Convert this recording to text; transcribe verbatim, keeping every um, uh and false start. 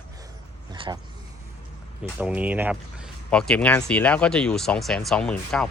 นะครับ นี่ตรงนี้นะครับ พอเก็บงานสีแล้วก็จะอยู่ สองแสนสองหมื่นเก้า